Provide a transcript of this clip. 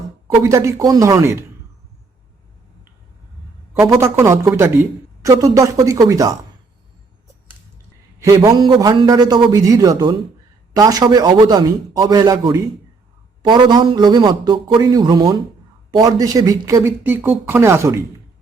কবিতাটি কোন ধরনের? কপোতাক্ষ নদ কবিতাটি চতুর্দশপদী কবিতা। হে বঙ্গ ভাণ্ডারে তব বিধির রতন, তা সবে অবদামি অবহেলা করি, পরধন লোভে মত্ত করিনু ভ্রমণ, পরদেশে ভিক্ষাবৃত্তি কুক্ষণে আসরি।